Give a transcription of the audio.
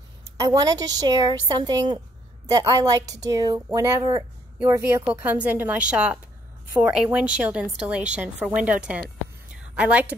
I wanted to share something that I like to do whenever your vehicle comes into my shop for a windshield installation for window tint. I like to